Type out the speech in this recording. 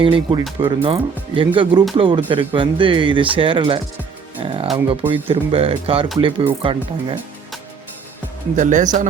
எங்களையும் கூட்டிகிட்டு போயிருந்தோம். எங்கள் குரூப்பில் ஒருத்தருக்கு வந்து இது சேரலை. அவங்க போய் திரும்ப காருக்குள்ளே போய் உட்காந்துட்டாங்க. இந்த லேசான.